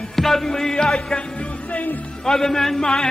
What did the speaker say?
Suddenly I can do things other men might.